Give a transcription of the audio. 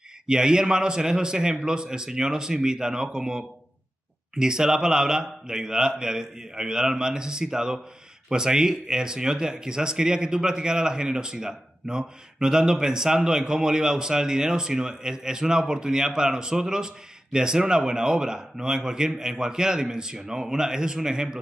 Y ahí, hermanos, en esos ejemplos, el Señor nos invita, ¿no? Como dice la palabra, de ayudar al más necesitado, pues ahí el Señor quizás quería que tú practicaras la generosidad, ¿no? No tanto pensando en cómo le iba a usar el dinero, sino es una oportunidad para nosotros de hacer una buena obra, ¿no? En cualquier dimensión, ¿no? Ese es un ejemplo.